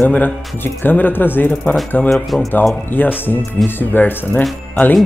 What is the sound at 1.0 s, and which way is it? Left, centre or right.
Speech, left.